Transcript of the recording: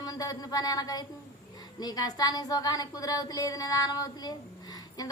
ముందు అవుతుంది, పని వెనకవుతుంది. నీ కష్టానికి సుఖానికి కుదురవుతలేదు, నిదానం అవుతలేదు.